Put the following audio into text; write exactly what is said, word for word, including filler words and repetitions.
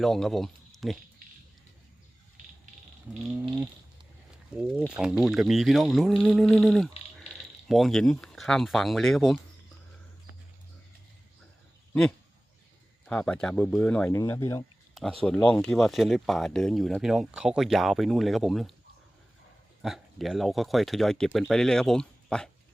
ร่องครับผม นี่ อืม โอ้ฝั่งนู่นก็มีพี่น้องนู่นนู่นนู่นนู่นนู่น มองเห็นข้ามฝั่งไปเลยครับผม นี่ ภาพอาจจะเบลอๆหน่อยนึงนะพี่น้องอ่ะส่วนร่องที่ว่าเซียนลุยป่าเดินอยู่นะพี่น้องเขาก็ยาวไปนู่นเลยครับผม อ่ะเดี๋ยวเราค่อยๆทยอยเก็บกันไปเรื่อยๆครับผมไป